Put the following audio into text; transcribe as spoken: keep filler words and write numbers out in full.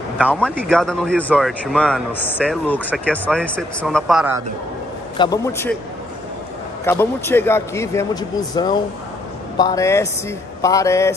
Dá uma ligada no resort, mano. Cê é louco, isso aqui é só a recepção da parada. Acabamos de, che... Acabamos de chegar aqui, viemos de busão. Parece, parece.